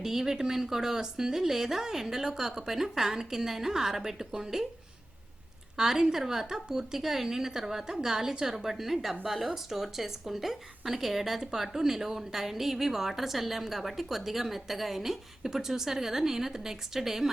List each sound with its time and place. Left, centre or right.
0.0 s speech: centre
5.7 s a woman's voice: centre